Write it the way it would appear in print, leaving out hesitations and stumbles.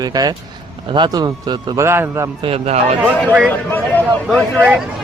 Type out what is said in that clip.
काय राहतो नुसतं. तर बघा आमचा यांचा आवाज. 200 रुपये, 200 रुपये.